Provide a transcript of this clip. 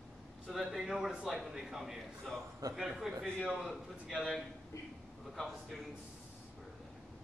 So that they know what it's like when they come here. So we've got a quick video that we put together of a couple students. Where are they?